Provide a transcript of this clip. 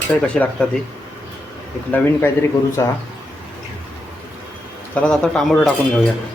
ते कशी लागतात ते एक नवीन काहीतरी करूचा. चला, आता टोमॅटो टाकून घेऊया.